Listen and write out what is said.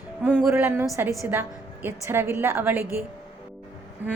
ಮುಂಗುರುಳನ್ನು ಸರಿಸಿದ. ಎಚ್ಚರವಿಲ್ಲ ಅವಳಿಗೆ.